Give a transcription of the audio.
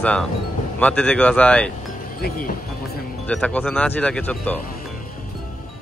さん待っててください。ぜひタコせんも。じゃあタコせんの味だけちょっと。